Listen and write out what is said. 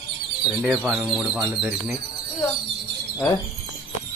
రెండే పాను మూడు పాన్లు దొరికినాయి. ఆ?